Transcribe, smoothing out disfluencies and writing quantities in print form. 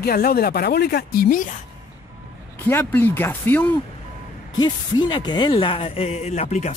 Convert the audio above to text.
Aquí al lado de la parabólica y mira, qué aplicación, qué fina que es la aplicación.